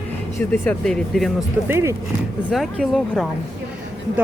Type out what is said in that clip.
69,99 за кілограм.